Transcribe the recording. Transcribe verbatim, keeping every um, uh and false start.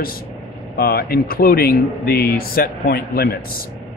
uh, including the set point limits.